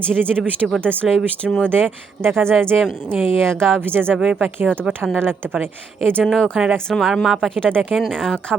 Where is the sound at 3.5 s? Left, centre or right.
Centre.